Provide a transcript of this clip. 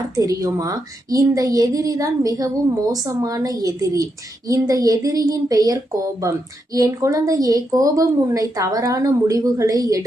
தெரியுமா? இந்த எதிரிதான் மிகவும் மோசமான எதிரி. இந்த எதிரியின் பெயர் கோபம். என் குழந்தையே, கோபம் உன்னை தவறான முடிவுகளை